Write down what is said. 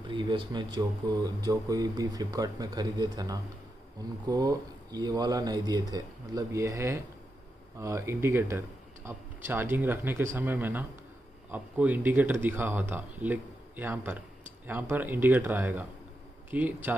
Previous में जो कोई भी फ्लिपकार्ट में ख़रीदे थे ना, उनको ये वाला नहीं दिए थे। मतलब ये है इंडिकेटर। आप चार्जिंग रखने के समय में ना आपको इंडिकेटर दिखा होता, लेकिन यहाँ पर इंडिकेटर आएगा कि।